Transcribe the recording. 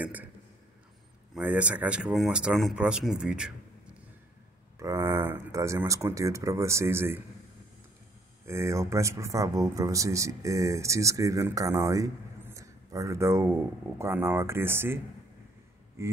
Mas essa caixa que eu vou mostrar no próximo vídeo, pra trazer mais conteúdo pra vocês aí. Eu peço por favor pra vocês se inscrever no canal aí, pra ajudar o canal a crescer. E